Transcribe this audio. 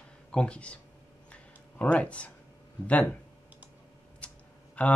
Conquis. Alright, then.